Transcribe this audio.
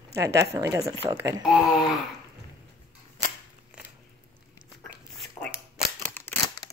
That definitely doesn't feel good.